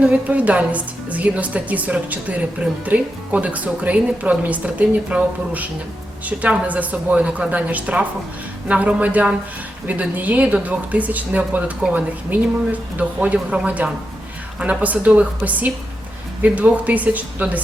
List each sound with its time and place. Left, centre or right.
0.0 s a woman's voice: centre